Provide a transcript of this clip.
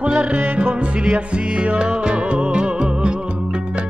Con la reconciliación.